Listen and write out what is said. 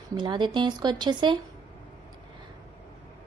मिला देते हैं इसको अच्छे से।